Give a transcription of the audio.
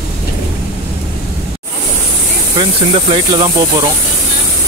Friends, இந்த ஃப்ளைட்டில் தான் போக போகிறோம்.